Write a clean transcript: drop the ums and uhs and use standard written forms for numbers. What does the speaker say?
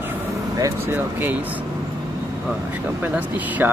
Ferro, sei lá o que é isso. Ó, acho que é um pedaço de chave.